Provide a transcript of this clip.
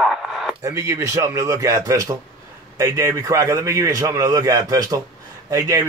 Let me give you something to look at, Pistol. Hey, Davy Crockett, let me give you something to look at, Pistol. Hey, Davy.